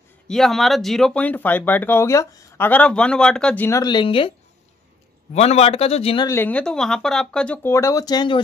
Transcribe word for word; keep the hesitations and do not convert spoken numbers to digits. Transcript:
ये हमारा zero point five वाट का हो गया। अगर आप वन वाट का जिनर लेंगे, वन वाट का जो जिनर लेंगे तो वहां पर आपका जो कोड है वो चेंज हो।